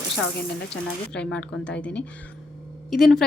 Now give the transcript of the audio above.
ಶಾವಿಗೆನೆಲ್ಲ ಚೆನ್ನಾಗಿ ಫ್ರೈ ಮಾಡ್ಕೊತಾ ಇದ್ದೀನಿ. ಇದನ್ನು ಫ್ರೈ.